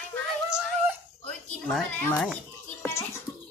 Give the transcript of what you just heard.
โอ้ยกิน ไม้ ไปแล้ว ไม้ กินไปแล้ว